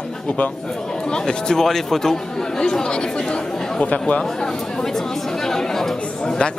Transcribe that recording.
Ou pas? Comment? Est-ce que tu voudras les photos? Oui, je voudrais des photos. Pour faire quoi? Pour mettre sur mon site de rencontre. D'accord.